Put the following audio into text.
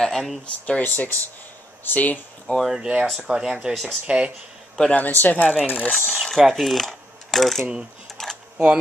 M36C, or they also call it the M36K. But instead of having this crappy, broken, well, I